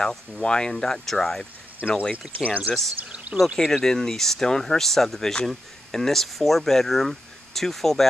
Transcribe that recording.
South Wyandotte Drive in Olathe, Kansas, located in the Stonehurst subdivision. In this 4-bedroom, 2 full bath